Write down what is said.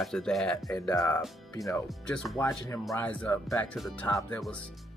After that, and you know, just watching him rise up back to the top, that was